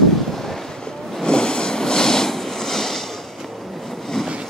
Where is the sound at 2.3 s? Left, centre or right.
Centre.